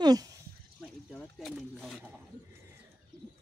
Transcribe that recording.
May idawat ka nin lolo.